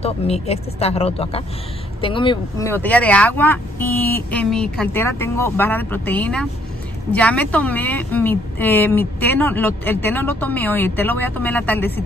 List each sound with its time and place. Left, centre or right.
0.0 s a woman's voice: centre